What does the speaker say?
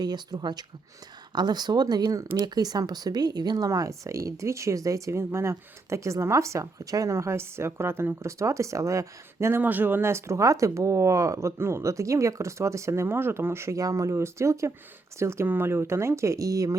Є стругачка. Але все одно він м'який сам по собі і він ламається. І двічі, здається, він в мене так і зламався, хоча я намагаюся акуратно ним користуватися, але я не можу його не стругати, бо от, ну, таким я користуватися не можу, тому що я малюю стрілки, стрілки малюю тоненькі, і мені